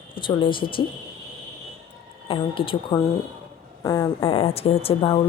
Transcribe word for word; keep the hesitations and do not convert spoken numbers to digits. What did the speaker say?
চলে এসেছি। এখন কিছুক্ষণ আজকে হচ্ছে বাউল।